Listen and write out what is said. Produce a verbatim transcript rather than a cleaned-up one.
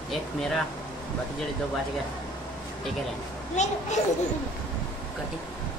एक मेरा, बाकी जेह्ड़े दो बच गए ठीक है। कटी।